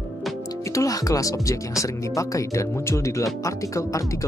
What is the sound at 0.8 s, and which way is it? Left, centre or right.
Speech, left.